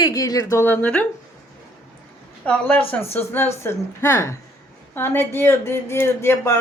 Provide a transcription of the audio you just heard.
Gelir dolanırım? Ağlarsın, sızlarsın. Ha. Anne diyor, diyor, diyor, diye.